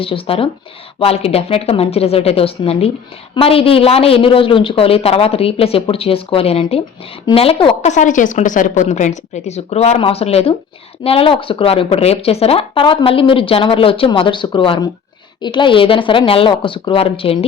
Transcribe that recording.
చూస్తారో వాళ్ళకి డెఫినెట్గా మంచి రిజల్ట్ అయితే వస్తుందండి. మరి ఇది ఇలానే ఎన్ని రోజులు ఉంచుకోవాలి, తర్వాత రీప్లేస్ ఎప్పుడు చేసుకోవాలి అని అంటే నెలకి ఒక్కసారి చేసుకుంటే సరిపోతుంది ఫ్రెండ్స్. ప్రతి శుక్రవారం అవసరం లేదు, నెలలో ఒక శుక్రవారం. ఇప్పుడు రేపు చేసారా, తర్వాత మళ్ళీ మీరు జనవరిలో వచ్చే మొదటి శుక్రవారం, ఇట్లా ఏదైనా సరే నెలలో ఒక్క శుక్రవారం చేయండి.